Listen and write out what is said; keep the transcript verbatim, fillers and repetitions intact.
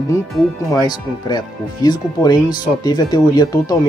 Um pouco mais concreto. O físico, porém, só teve a teoria totalmente